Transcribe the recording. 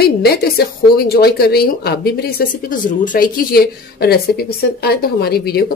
मैं तो इसे खूब इंजॉय कर रही हूँ। आप भी मेरी इस रेसिपी को जरूर ट्राई कीजिए और रेसिपी पसंद आए तो हमारी वीडियो को।